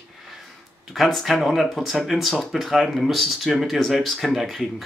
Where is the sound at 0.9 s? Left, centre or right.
Centre.